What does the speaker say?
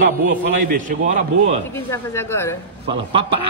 Hora boa, fala aí, B, chegou a hora boa. O que a gente vai fazer agora? Fala, papai.